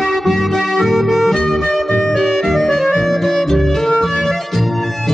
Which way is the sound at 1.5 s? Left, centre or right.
Centre.